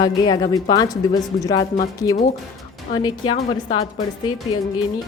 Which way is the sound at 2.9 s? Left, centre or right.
Centre.